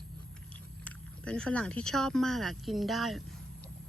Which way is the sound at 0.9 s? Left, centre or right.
Centre.